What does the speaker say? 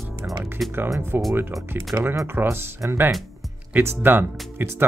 And I keep going forward, I keep going across, and bang, it's done. It's done.